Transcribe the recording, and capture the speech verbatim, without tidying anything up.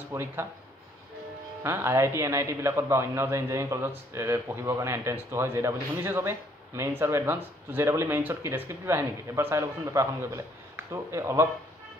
পৰীক্ষা। হা, আই I T, N I টিবিলাকত বা অন্য যে ইঞ্জিনিয়াৰিং কলেজত পঢ়িবৰ কাৰণে এণ্ট্ৰেঞ্চটো হয় J double E, শুনিছে চবেই, মেইনছ আৰু এডভান্স। তো J double E মেইনছত কি ডেছক্ৰিপটিভ আহে নেকি? এবাৰ চাই ল'বচোন পেপাৰখন গৈ পেলাই। তো এই অলপ।